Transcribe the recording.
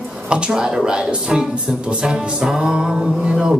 I'll try to write a sweet and simple sappy song, and I'll